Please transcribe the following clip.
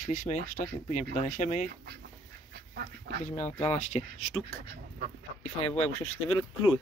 Szliśmy jeszcze, później doniesiemy jej. I będzie miała 12 sztuk. I fajnie było, jakby się wszystkie wykluły.